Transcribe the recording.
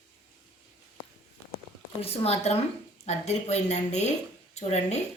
పులుసు మాత్రం అద్దరిపోయిందండి. చూడండి.